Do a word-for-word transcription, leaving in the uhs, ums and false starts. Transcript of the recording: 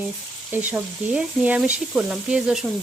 এইসব দিয়ে নিরামিষই করলাম, পেঁয়াজ রসুন।